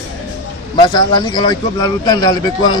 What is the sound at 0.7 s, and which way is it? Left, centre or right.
Speech, centre.